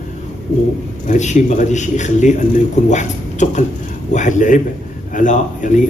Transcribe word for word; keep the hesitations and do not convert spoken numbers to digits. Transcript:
وهذا الشيء ما غاديش يخلي انه يكون واحد الثقل، واحد العبء على يعني.